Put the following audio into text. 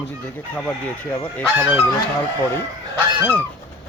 মুরগিদেরকে খাবার দিয়েছি আবার। এই খাবারগুলো খাওয়ার পরেই, হ্যাঁ।